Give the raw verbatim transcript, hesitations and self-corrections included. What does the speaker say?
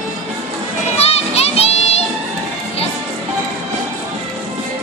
Come on, Emmy! Yes.